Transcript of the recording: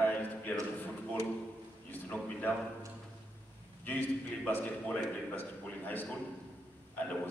I used to play a lot of football. He used to knock me down. Joe used to play basketball. I played basketball in high school, and I was